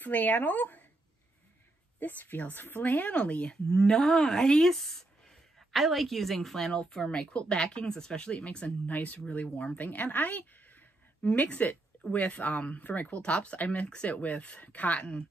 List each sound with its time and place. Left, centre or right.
0.0 s speech: left
2.0 s a woman's voice: left